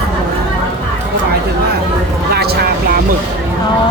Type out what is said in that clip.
ก็หมายถึงว่าราชาปลาหมึก อ๋อ